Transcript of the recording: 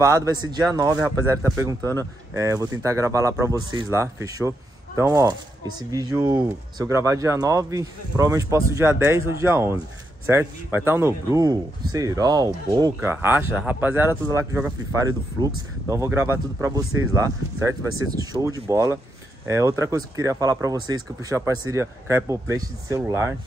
Vai ser dia 9, rapaziada, tá perguntando, vou tentar gravar lá pra vocês lá, fechou? Então, ó, esse vídeo, se eu gravar dia 9, provavelmente posto dia 10 ou dia 11, certo? Vai estar o Nobru, Ceirol, Boca, Racha, rapaziada, tudo lá que joga Free Fire do Flux. Então eu vou gravar tudo pra vocês lá, certo? Vai ser show de bola. Outra coisa que eu queria falar pra vocês, que eu fechei a parceria com a Apple Play de celular.